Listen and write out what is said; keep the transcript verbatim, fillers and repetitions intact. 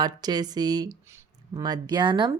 చేసి మధ్యాహ్నం.